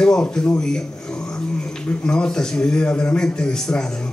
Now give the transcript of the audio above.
Volte noi, una volta si viveva veramente in strada, non